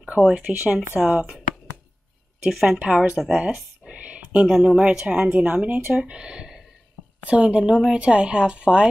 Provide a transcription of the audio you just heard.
coefficients of different powers of s in the numerator and denominator. So in the numerator I have 5.